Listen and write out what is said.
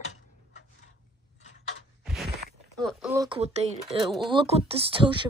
Look what this Tosha.